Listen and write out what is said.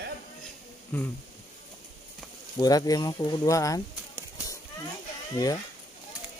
Berat ya mah kuduaan. Iya.